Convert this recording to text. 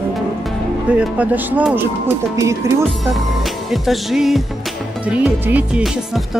Подошла уже какой-то перекресток, этажи, третий, сейчас на втором.